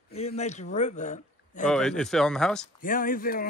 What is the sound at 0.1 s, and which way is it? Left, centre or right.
Speech, left.